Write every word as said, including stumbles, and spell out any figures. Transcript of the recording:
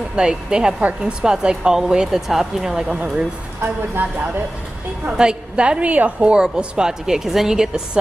Like they have parking spots like all the way at the top, you know, like on the roof. I would not doubt it. They probably Like that'd be a horrible spot to get because then you get the sun.